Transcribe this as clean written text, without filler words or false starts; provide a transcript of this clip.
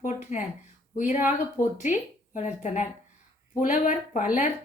போற்றினர், உயிராக போற்றி வளர்த்தனர். புலவர் பலர்.